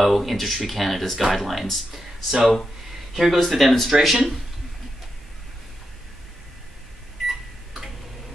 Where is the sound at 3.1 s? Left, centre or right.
Centre.